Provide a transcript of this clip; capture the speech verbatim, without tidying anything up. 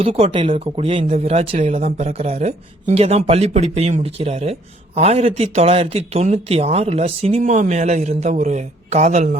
புதுக்கோட்டையில் இருக்கக்கூடிய இந்த விராச்சிலையில தான் பிறக்கிறாரு. இங்கே தான் பள்ளி படிப்பையும் முடிக்கிறாரு. ஆயிரத்தி தொள்ளாயிரத்தி தொண்ணூற்றி ஆறில் சினிமா மேலே இருந்த ஒரு காதல்னால.